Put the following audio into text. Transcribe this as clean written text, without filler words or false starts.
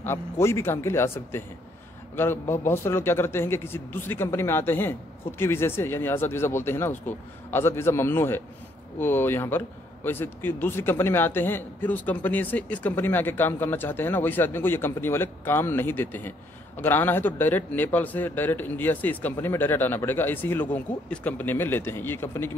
आप कोई भी काम के लिए आ सकते हैं। अगर बहुत सारे लोग क्या करते हैं कि किसी दूसरी कंपनी में आते हैं खुद के वीज़े से, यानी आज़ाद वीज़ा बोलते हैं ना उसको, आज़ाद वीज़ा ममनू है वो यहाँ पर। वैसे कि दूसरी कंपनी में आते हैं, फिर उस कंपनी से इस कंपनी में आके काम करना चाहते हैं ना, वैसे आदमी को ये कंपनी वाले काम नहीं देते हैं। अगर आना है तो डायरेक्ट नेपाल से, डायरेक्ट इंडिया से इस कंपनी में डायरेक्ट आना पड़ेगा। ऐसे ही लोगों को इस कंपनी में लेते हैं। ये कंपनी की।